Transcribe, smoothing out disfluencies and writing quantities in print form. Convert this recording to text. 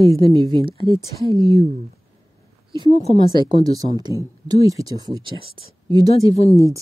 His name even. I dey tell you, if you wan come outside, come do something, do it with your full chest. You don't even need.